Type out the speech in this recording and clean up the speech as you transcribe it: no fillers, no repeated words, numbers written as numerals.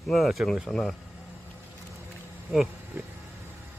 На, Черниша, на. О, ти.